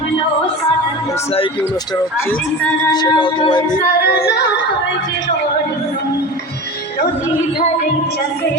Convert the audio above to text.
ওই সাইডে অনুষ্ঠান হচ্ছে, সেটাও তোমায় আমি।